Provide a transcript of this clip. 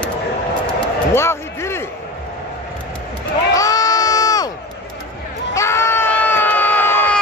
Wow, he did it. Oh! Oh!